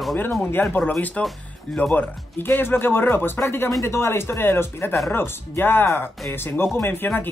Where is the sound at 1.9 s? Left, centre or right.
Left.